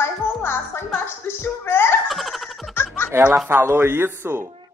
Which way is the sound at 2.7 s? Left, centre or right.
Left.